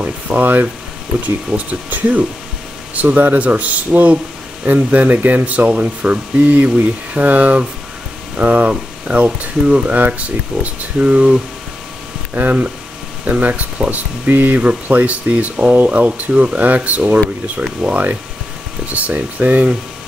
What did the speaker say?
0.5, which equals to 2. So that is our slope. And then again, solving for b, we have L2 of x equals 2 mx plus b. Replace these all L2 of x, or we can just write y. It's the same thing.